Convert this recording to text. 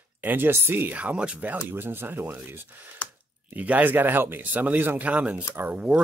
And just see how much value is inside of one of these. You guys got to help me. Some of these uncommons are worth